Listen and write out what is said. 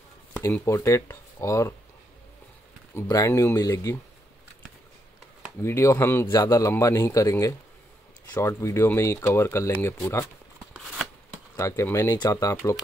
Imported और brand new मिलेगी। Video हम ज़्यादा लंबा नहीं करेंगे, शॉर्ट वीडियो में ही कवर कर लेंगे पूरा, ताकि मैं नहीं चाहता आप लोग।